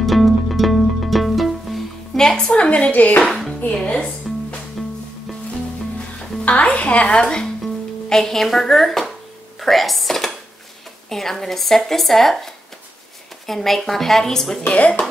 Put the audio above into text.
Next, what I'm going to do is I have a hamburger press, and I'm going to set this up and make my patties with it.